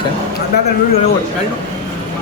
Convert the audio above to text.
દાદાનો વિડીયો એવો જ ચાલ્યો.